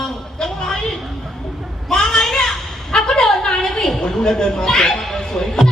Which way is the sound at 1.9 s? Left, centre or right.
Centre.